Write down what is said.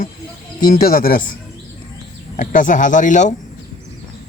তিনটা জাতের আছে, একটা আছে হাজারি লাউ।